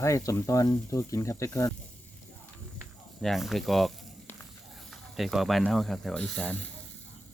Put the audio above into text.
ให้สมตอนสู้กินครับแต่ก็ ย่างไส้กรอก ไส้กรอกบ้านเฮาครับไส้กรอกอีสาน